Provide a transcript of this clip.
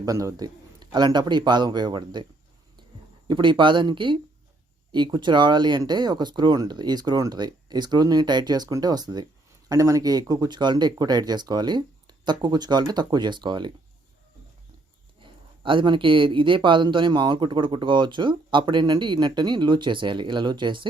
ఇబ్బంది అవుద్ది. అలాంటప్పుడు ఈ పాదం ఉపయోగపడుద్ది. ఇప్పుడు ఈ పాదానికి ఈ కుచ్చు రావాలి అంటే ఒక స్క్రూ ఉంటుంది. ఈ స్క్రూ ఉంటుంది. ఈ స్క్రూని టైట్ చేసుకుంటే వస్తుంది. అంటే మనకి ఎక్కువ కుచ్చు కావాలంటే ఎక్కువ టైట్ చేసుకోవాలి, తక్కువ కుచ్చు కావాలంటే తక్కువ చేసుకోవాలి. అది మనకి ఇదే పాదంతోనే మామూలు కుట్టు కూడా కుట్టుకోవచ్చు. అప్పుడు ఏంటంటే ఈ నట్టుని లూజ్ చేసేయాలి. ఇలా లూజ్ చేసి.